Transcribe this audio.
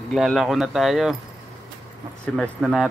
Maglalako na tayo. Maximize na natin.